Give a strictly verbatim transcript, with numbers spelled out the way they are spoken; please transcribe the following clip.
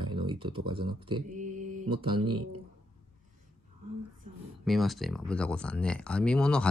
の糸とかじゃなくて、えーもう単に見えました、今、豚子さんね。編み物。